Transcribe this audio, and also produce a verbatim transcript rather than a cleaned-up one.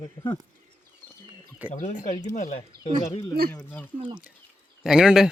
അവരതൊക്കെ കഴിക്കുന്നതല്ലേ, അറിയില്ല എങ്ങനെയാ വരുന്നത്. എങ്ങനെയുണ്ട്?